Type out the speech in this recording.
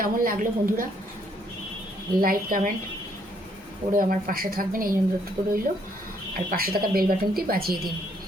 কেমন লাগলো বন্ধুরা? লাইক কমেন্ট করে আমার পাশে থাকবেন, এই অনুরোধটুকু রইল। আর পাশে থাকা বেল বাটনটি বাজিয়ে দিন।